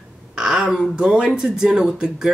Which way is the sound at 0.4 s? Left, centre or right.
Centre.